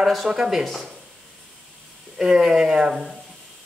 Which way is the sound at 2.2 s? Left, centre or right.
Centre.